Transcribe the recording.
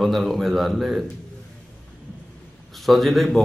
गठबन्धनका उम्मेदवारले सजिलै।